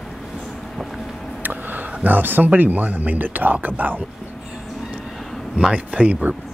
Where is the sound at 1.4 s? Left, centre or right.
Right.